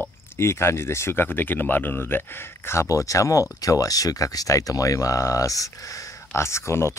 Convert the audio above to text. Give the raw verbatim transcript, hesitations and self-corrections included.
いい感じで収穫できるのもあるので、かぼちゃも今日は収穫したいと思います。あそこの。